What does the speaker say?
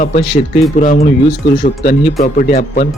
आपण शेतकरी पुरावा म्हणून यूज करू शकतो आणि ही प्रॉपर्टी आपण.